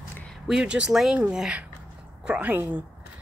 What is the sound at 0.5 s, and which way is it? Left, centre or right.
Speech, centre.